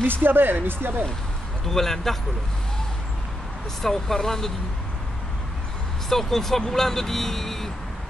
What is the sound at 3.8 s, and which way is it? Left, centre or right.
Speech, centre.